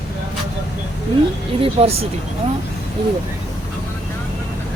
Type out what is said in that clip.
ఇది పరిస్థితి. ఇదిగో.